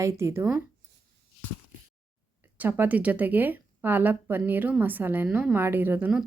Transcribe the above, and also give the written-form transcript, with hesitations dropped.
ಆಯ್ತಿದು. ಚಪಾತಿ ಜೊತೆಗೆ ಪಾಲಕ್ ಪನ್ನೀರು ಮಸಾಲೆಯನ್ನು ಮಾಡಿರೋದನ್ನು.